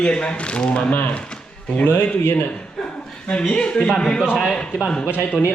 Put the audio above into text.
เย็นไหม โอ้มาม่าถูเลยตู้เย็นอ่ะ ไม่มี ที่บ้านผมก็ใช้ตัวนี้.